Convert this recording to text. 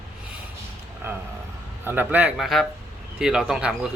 อันดับแรกนะครับที่เราต้องทำก็คือ